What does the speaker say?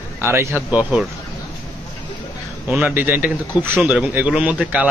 2.5 হাত বহর। ওনার ডিজাইনটা কিন্তু খুব সুন্দর এবং এগুলোর মধ্যে কালার।